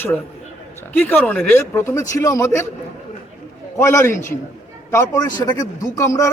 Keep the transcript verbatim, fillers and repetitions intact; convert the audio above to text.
কি কারণে রে? প্রথমে ছিল আমাদের কয়লার ইঞ্জিন, তারপরে সেটাকে দু কামরার।